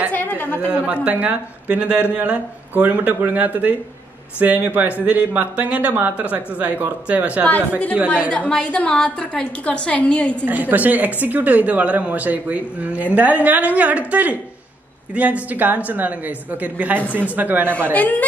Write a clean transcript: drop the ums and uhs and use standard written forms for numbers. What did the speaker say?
മത്തങ്ങ, പിന്നെന്തായിരുന്നു ഇയാളെ കോഴിമുട്ട പുഴുങ്ങാത്തത്, സേമിയ പായസം. ഇതിൽ ഈ മത്തങ്ങന്റെ മാത്രം സക്സസ് ആയി കുറച്ചേ, പക്ഷെ അത് എഫക്റ്റീവ് അല്ലായിരുന്നു. മൈദ മാത്രം കലക്കി കുറച്ച് എണ്ണ ഒഴിച്ചു. പക്ഷെ എക്സിക്യൂട്ട് ചെയ്ത് വളരെ മോശമായി പോയി. എന്തായാലും ഞാൻ ഇനി അടുത്തൊരു ഇത് ഞാൻ just കാണിച്ചെന്നാണ് guys. Okay, behind scenes എന്നൊക്കെ വേണേ പറയാം.